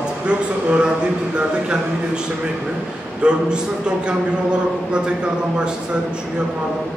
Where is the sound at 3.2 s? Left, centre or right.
Right.